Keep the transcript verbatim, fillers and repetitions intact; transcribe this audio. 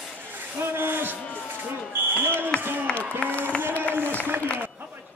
Vamos. Y ahí está, Cordera del Baskonia.